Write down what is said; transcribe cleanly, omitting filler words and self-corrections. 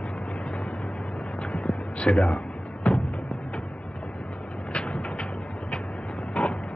Sit down.